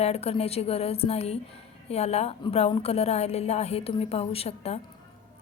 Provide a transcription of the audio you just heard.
Add करण्याची गरज नाही. याला ब्राऊन कलर आलेला आहे, तुम्ही पाहू शकता.